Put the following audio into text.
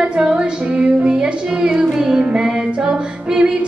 To, S U V S U V metal, B B.